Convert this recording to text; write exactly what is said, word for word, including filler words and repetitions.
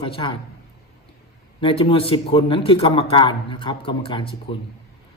ชาติ ในจำนวน สิบ คนนั้นคือกรรมการนะครับ กรรมการ สิบ คน